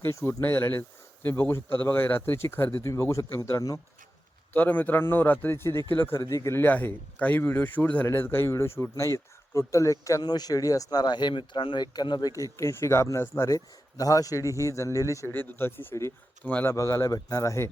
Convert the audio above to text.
काही शूट नाही झालेले आहेत. तुम्ही बघू शकता. तर बघा, ही रात्रीची खरेदी तुम्ही बघू शकता मित्रांनो. तर मित्रांनो, रात्रीची देखील खरेदी केलेली आहे. काही व्हिडिओ शूट झालेले आहेत, काही व्हिडिओ शूट नाही आहेत. टोटल 91 शेळी असणार आहे मित्रांनो. 91पैकी 81 गाभणं असणार आहे. 10 शेळी ही जनलेली शेळी, दुधाची शेळी तुम्हाला बघायला भेटणार आहे.